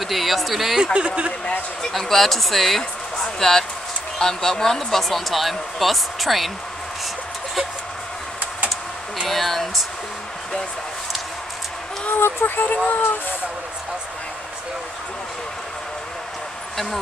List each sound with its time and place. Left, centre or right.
0.0 s speech: centre
0.9 s speech: centre
1.8 s speech: centre
9.2 s speech: centre
12.1 s speech: left